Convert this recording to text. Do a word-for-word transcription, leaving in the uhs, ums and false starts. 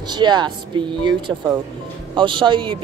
Just beautiful. I'll show you.